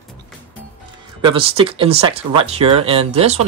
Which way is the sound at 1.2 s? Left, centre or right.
Centre.